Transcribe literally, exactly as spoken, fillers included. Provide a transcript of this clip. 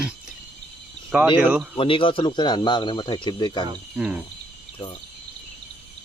ก็เดี๋ยว วันนี้ก็สนุกสนานมากนะมาถ่ายคลิปด้วยกัน อืม ก็